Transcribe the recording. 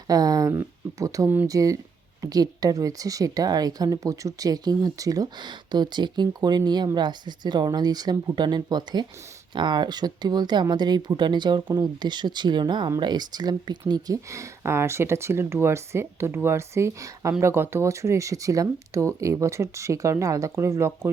প্রথম যে গেটটা রয়েছে সেটা। আর এখানে প্রচুর চেকিং হচ্ছিল, তো চেকিং করে নিয়ে আমরা আস্তে আস্তে রওনা দিয়েছিলাম ভুটানের পথে। আর সত্যি বলতে আমাদের এই ভুটানে যাওয়ার কোনো উদ্দেশ্য ছিল না, আমরা এসেছিলাম পিকনিকে, আর সেটা ছিল ডুয়ার্সে। তো ডুয়ার্সেই আমরা গত বছর এসেছিলাম, তো এবছর সেই কারণে আলাদা করে ভ্লগ।